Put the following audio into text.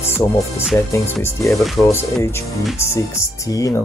Some of the settings with the Evercross HP16.